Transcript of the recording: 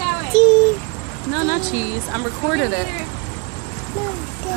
No, not cheese. I'm recording it.